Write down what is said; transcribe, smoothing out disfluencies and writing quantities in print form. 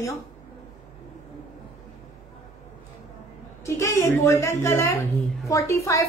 ठीक है, ये golden colour 45।